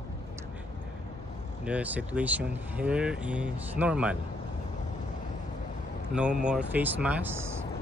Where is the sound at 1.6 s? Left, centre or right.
Centre.